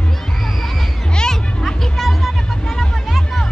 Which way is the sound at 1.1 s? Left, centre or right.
Centre.